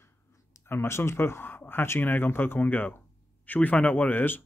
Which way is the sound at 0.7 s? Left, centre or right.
Left.